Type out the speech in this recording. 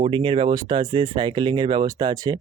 Boarding এর ব্যবস্থা আছে, সাইকেলিং এর ব্যবস্থা আছে।